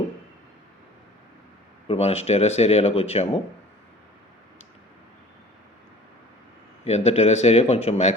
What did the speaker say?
ఇప్పుడు మనం టెర్రస్ ఏరియాలోకి వచ్చాము. ఎంత టెర్రస్ ఏరియా కొంచెం.